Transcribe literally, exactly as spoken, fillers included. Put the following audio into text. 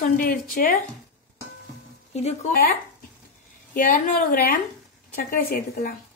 சுண்டிடுச்சு. இது கூட இரநூறு கிராம் சர்க்கரை சேர்த்துக்கலாம்.